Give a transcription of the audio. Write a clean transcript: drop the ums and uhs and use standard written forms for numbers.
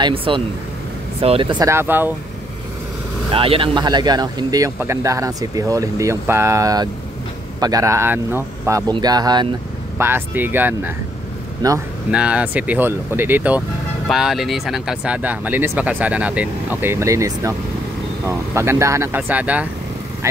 Limestone. So dito sa Davao, yun ang mahalaga, no? Hindi yung pagandahan ng City Hall, hindi yung pagaraan, no? Pabunggahan, paastigan, no? Na City Hall. Kundi dito, palinisan ng kalsada. Malinis ba kalsada natin? Okay, malinis, no? Oh, pagandahan ng kalsada.